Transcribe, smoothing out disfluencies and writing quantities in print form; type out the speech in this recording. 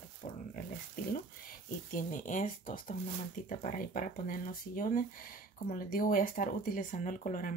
Por el estilo. Y tiene esto, hasta una mantita para ahí para poner en los sillones. Como les digo, voy a estar utilizando el color.